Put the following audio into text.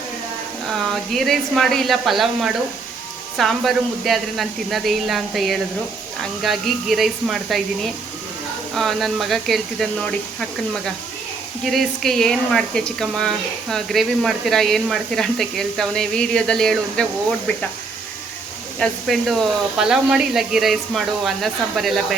Ghee rice ಮಾಡು ಇಲ್ಲ ಪಲಾವ್ ಮಾಡು, ಸಾಂಬಾರು ಮುದ್ದೆ ಆದರೆ ನಾನು ತಿನ್ನೋದೇ ಇಲ್ಲ ಅಂತ ಹೇಳಿದ್ರು. ಹಂಗಾಗಿ ಗೀ ರೈಸ್ ಮಾಡ್ತಾಯಿದ್ದೀನಿ. ನನ್ನ ಮಗ ಕೇಳ್ತಿದ್ದಾನೆ ನೋಡಿ, ಅಕ್ಕನ ಮಗ, ಗೀ ರೈಸ್ಗೆ ಏನು ಮಾಡ್ತೀಯ ಚಿಕ್ಕಮ್ಮ, ಗ್ರೇವಿ ಮಾಡ್ತೀರಾ ಏನು ಮಾಡ್ತೀರಾ ಅಂತ ಕೇಳ್ತಾವನೆ. ವೀಡಿಯೋದಲ್ಲಿ ಹೇಳು ಅಂದರೆ ಓಡ್ಬಿಟ್ಟ. ಹಸ್ಬೆಂಡು ಪಲಾವ್ ಮಾಡಿ ಇಲ್ಲ ಗೀ ರೈಸ್ ಮಾಡು, ಅನ್ನ ಸಾಂಬಾರೆಲ್ಲ ಬೇಡ.